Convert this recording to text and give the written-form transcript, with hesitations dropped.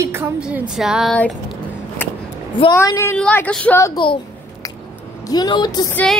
He comes inside, running like a struggle. You know what to say.